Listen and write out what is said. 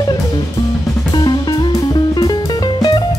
(no speech)